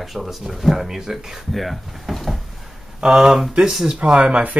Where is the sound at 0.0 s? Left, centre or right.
Centre.